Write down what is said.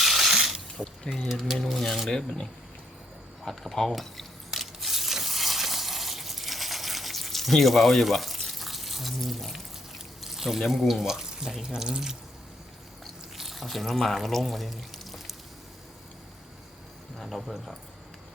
เฮ็ดเมนูหยังเด้อบัดนี้ ผัดกะเพรา มีกะเพราอยู่บ่ มีแล้ว ต้มยำกุ้งบ่ ได้กัน เอาเส้นมาม่ามาลงมาดิ เราเพิ่มครับ